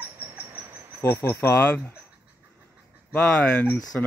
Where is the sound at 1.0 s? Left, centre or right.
Left.